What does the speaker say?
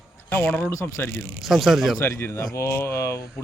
ഞാൻ ഓണറോട് സംസാരിച്ചിരുന്നു. സംസാരിച്ചു. അപ്പോൾ.